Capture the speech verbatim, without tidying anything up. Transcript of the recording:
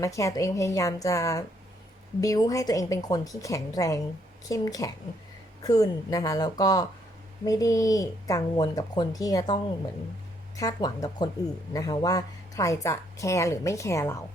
มาแคร์ตัวเองพยายามจะ บิวให้ตัวเองเป็นคนที่แข็งแรงเข้มแข็ง ขึ้นนะคะ แล้วก็ ไม่ได้กังวลกับคนที่จะต้องเหมือนคาดหวังกับคนอื่นนะคะ ว่าใครจะแคร์หรือไม่แคร์เรา